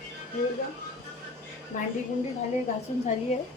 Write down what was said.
हे बघा, भांडी कुंडी झाली, घासून झाली आहे.